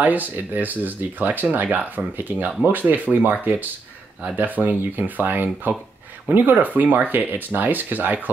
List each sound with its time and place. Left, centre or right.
0.0 s speech: right
4.4 s speech: right